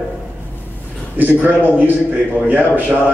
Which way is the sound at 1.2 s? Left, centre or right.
Right.